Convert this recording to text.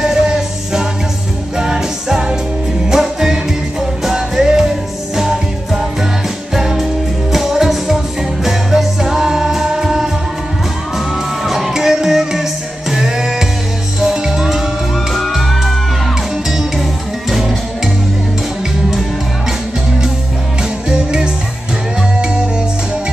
Teresa, mi azúcar y sal, mi muerte y mi fortaleza, mi fatalidad, mi corazón siempre reza a que regrese Teresa. A que regrese Teresa.